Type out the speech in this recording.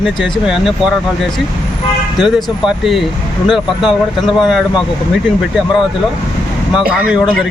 చేసి మేము అన్ని పోరాటాలు చేసి తెలుగుదేశం పార్టీ 2014 కూడా చంద్రబాబు నాయుడు మాకు ఒక మీటింగ్ పెట్టి అమరావతిలో మాకు హామీ ఇవ్వడం జరిగింది.